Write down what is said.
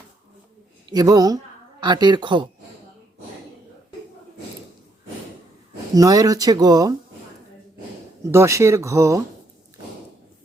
এবং 8-এর খ, 9-এর হচ্ছে গ, 10-এর ঘ।